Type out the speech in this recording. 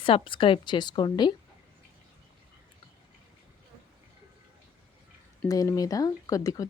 Subscribe చేసుకోండి. దీని మీద కొద్ది కొద్ది.